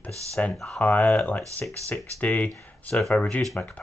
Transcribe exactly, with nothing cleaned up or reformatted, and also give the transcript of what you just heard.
percent higher, like six sixty. So if I reduce my capacity,